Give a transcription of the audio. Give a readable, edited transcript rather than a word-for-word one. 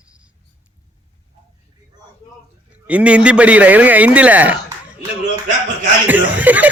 ஹிந்தி ஹிந்தி படிக்கிற இருங்க ஹிந்தில. இல்ல ப்ரோ, பேப்பர் காலி ப்ரோ.